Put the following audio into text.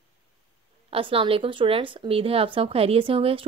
अस्सलाम वालेकुम स्टूडेंट्स, उम्मीद है आप सब खैरियत से होंगे।